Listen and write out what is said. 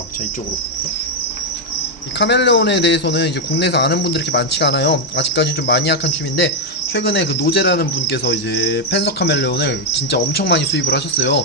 자, 이쪽으로. 이 카멜레온에 대해서는 이제 국내에서 아는 분들이 이렇게 많지가 않아요. 아직까지 좀 마니악한 취미인데, 최근에 그 노제라는 분께서 이제 팬서 카멜레온을 진짜 엄청 많이 수입을 하셨어요.